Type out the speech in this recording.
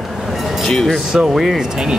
Juice. You're so weird. It's tangy.